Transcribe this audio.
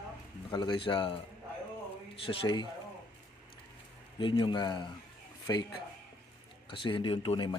Nakalagay sa sachet. Yun yung fake. Kasi hindi yung tunay.